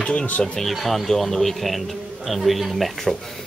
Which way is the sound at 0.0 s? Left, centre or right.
Centre.